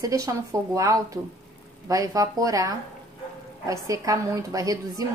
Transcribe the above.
Se deixar no fogo alto, vai evaporar, vai secar muito, vai reduzir.